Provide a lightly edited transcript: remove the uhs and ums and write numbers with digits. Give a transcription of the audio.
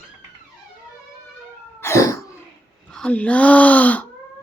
আল্লাহ।